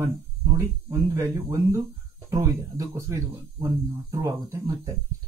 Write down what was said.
1. ನೋಡಿ, ಒಂದು ವ್ಯಾಲ್ಯೂ ಒಂದು ಟ್ರೂ ಇದೆ, ಅದಕ್ಕೋಸ್ಕರ ಇದು 1 ಟ್ರೂ ಆಗುತ್ತೆ. ಮತ್ತೆ.